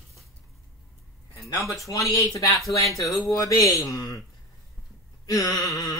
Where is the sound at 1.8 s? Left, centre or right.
Left.